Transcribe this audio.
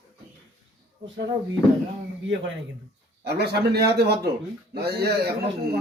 ও ছেলেটাও বিয়ে করে না, বিয়ে করেনি কিন্তু। আপনার সামনে নেহাতে ভদ্র না, এখনো।